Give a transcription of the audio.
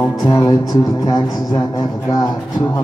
Tell it to the taxes I never got. 200.